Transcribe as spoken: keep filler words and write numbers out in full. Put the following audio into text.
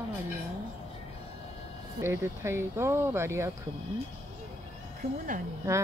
마리아. 레드 타이거 마리아 금. 금은 아니에요. 아.